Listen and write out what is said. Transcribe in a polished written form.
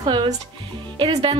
Closed. It has been